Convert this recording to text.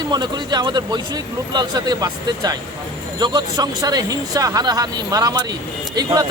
মনে করি যে আমাদের বৈষয়িক লোভ লালসা থেকে বাঁচতে চাই, জগৎ সংসারে হিংসা, হানাহানি, মারামারি এইগুলা।